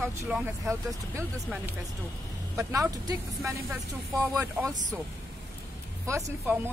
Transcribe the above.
South Shillong has helped us to build this manifesto. But now to take this manifesto forward also, first and foremost,